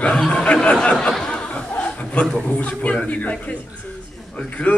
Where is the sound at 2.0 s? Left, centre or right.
Left.